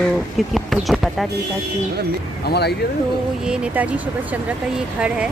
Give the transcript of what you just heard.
क्योंकि मुझे पता नहीं था कि तो ये नेताजी सुभाष चंद्र का ये घर है।